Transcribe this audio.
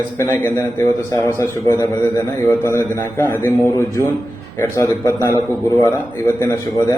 SP Naik. ಎಂದಿನಂತೆ ಇವತ್ತು ಸಹ ಹೊಸ ಶುಭೋದಯ ಬರೆದಿದ್ದೇನೆ. ಇವತ್ತು ಅಂದರೆ ದಿನಾಂಕ 13 ಜೂನ್ 2024, ಗುರುವಾರ. ಇವತ್ತಿನ ಶುಭೋದಯ.